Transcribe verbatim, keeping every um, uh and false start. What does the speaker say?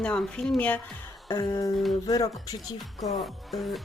W filmie, wyrok przeciwko